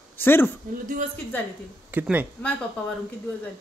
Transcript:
सिर्फ? म्हणलं दिवस किती झाले तिला? कितने? माझ्या पप्पा वारून किती दिवस झाले?